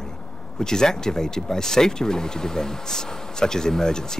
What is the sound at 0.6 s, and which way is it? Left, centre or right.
Speech, centre.